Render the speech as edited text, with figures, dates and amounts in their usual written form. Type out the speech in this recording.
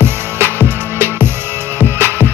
(no speech)